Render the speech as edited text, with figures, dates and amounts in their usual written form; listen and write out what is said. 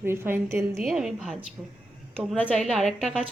Refine তেল দিয়ে আমি ভাজবো। তোমরা চাইলে আরেকটা কাজ।